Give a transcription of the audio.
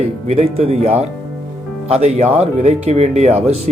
விதைத்தது யார்? அதை யார் விதைக்க வேண்டிய அவசியம்?